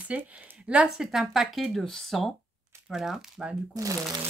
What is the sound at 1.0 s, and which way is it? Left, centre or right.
Speech, centre.